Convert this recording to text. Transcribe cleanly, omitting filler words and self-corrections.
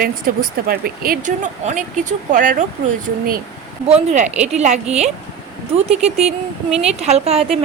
ডিফারেন্সটা বুঝতে পারবে। এর জন্য অনেক কিছু করারও প্রয়োজন নেই। বন্ধুরা, এটি লাগিয়ে 2 থেকে 3 মিনিট হালকা হাতে।